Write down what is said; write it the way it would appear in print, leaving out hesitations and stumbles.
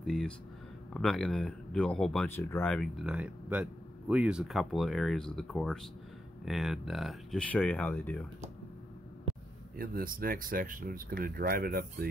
These. I'm not going to do a whole bunch of driving tonight, but we'll use a couple of areas of the course and just show you how they do. In this next section, I'm just going to drive it up the